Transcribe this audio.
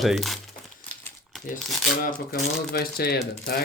Jeszcze sporo, a Pokémonów 21, tak?